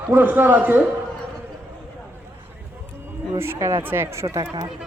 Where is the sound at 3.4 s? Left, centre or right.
Right.